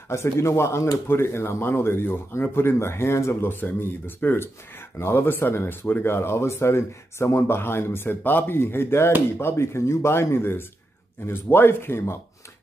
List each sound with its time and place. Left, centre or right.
0.1 s speech: left